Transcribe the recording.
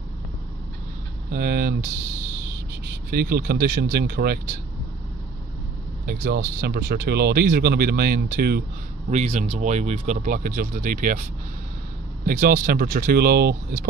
And vehicle conditions incorrect. Exhaust temperature too low. These are going to be the main two reasons why we've got a blockage of the DPF. Exhaust temperature too low is